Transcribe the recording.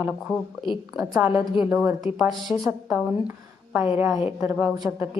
खूप चालत गेलो वरती. 557 पायऱ्या आहेत. तर पाहू शकता की.